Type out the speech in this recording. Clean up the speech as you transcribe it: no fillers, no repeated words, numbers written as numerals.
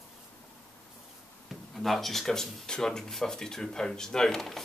And that just gives them £252. Now,